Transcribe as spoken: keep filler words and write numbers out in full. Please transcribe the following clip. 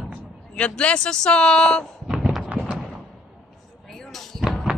God bless us all.